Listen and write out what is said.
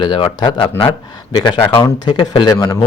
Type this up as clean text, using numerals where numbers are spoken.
যাবে, অর্থাৎ আপনার বিকাশ অ্যাকাউন্ট থেকে ফেলে মানে।